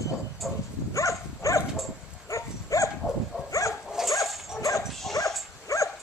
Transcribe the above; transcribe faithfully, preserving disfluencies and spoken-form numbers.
(no speech)